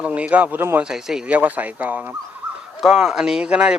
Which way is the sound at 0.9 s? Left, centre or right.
Centre.